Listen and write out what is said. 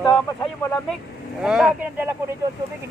Tama sa'yo, malamig. Ang sa akin ang dala ko dito ang tubig.